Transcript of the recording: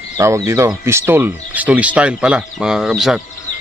Tawag dito, pistol. Pistol style pala, mga kakabsat.